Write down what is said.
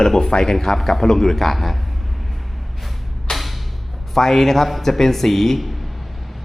ระบบไฟกันครับกับพัดลมดูดอากาศฮะ ไฟนะครับจะเป็นสี